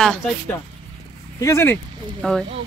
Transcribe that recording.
চারটা। ঠিক আছে নি? হয়।